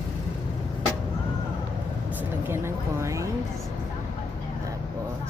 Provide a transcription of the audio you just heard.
So, lagyan ng coins. Tapos,